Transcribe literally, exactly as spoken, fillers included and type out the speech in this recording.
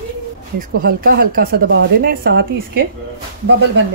इसको हल्का हल्का सा दबा देना है, साथ ही इसके बबल बनने।